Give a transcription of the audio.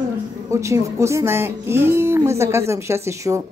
Очень вкусная. И мы заказываем сейчас еще.